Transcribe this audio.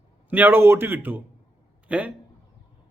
ഇനി അവിടെ വോട്ട് കിട്ടുമോ?